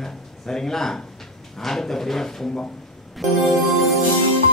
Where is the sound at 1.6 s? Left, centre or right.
Centre.